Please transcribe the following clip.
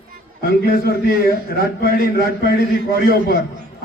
અંકલેશ્વરથી રાજપારડી, રાજપારડીથી કોરિયો પર.